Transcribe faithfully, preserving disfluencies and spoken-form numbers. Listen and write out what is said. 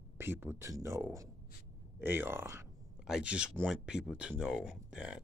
People to know A R. I just want people to know that.